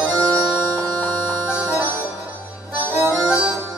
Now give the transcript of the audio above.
(no speech)